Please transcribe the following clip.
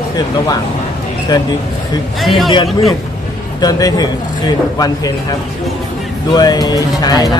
ขึ้นระหว่าง คืนเดือนมืด จนไปถึงคืนวันเพ็ญครับ โดยใช้